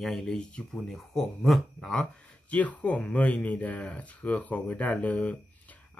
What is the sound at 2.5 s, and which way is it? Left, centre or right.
Speech, centre.